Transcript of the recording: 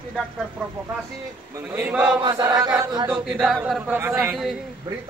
Tidak terprovokasi. Menghimbau masyarakat untuk tidak terprovokasi. Berita.